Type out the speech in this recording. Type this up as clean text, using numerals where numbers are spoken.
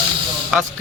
আজকে।